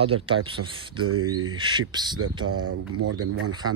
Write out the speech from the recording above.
Other types of the ships that are more than 100.